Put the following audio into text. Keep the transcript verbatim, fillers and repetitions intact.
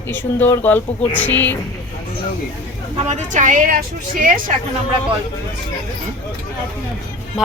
কি সুন্দর গল্প করছি। আমাদের চায়ের আসর শেষ, এখন আমরা গল্প করছি।